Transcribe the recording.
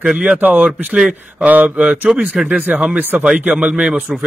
कर लिया था और पिछले 24 घंटे से हम इस सफाई के अमल में मसरूफ।